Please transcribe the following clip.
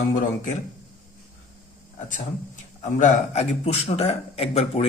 নম্বর অঙ্কের। আচ্ছা, আমরা আগে প্রশ্নটা একবার পড়ে।